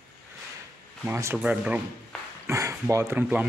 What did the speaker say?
Master bedroom, bathroom plumbing.